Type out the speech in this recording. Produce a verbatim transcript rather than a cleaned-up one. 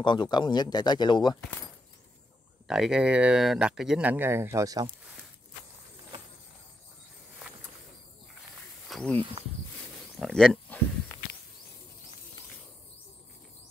Con chuột cống duy nhất chạy tới chạy lui quá. Đậy cái đặt cái dính ảnh cái rồi xong. Ui. Rồi, dính.